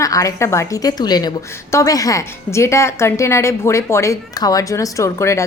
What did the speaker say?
আরেকটা বাটিতে তুলে নেব। তবে হ্যাঁ, যেটা কন্টেনারে ভরে পরে খাওয়ার জন্য স্টোর করে রাখবো।